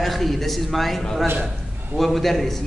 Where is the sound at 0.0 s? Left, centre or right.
Centre.